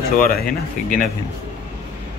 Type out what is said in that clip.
ورق هنا في الجناب هنا.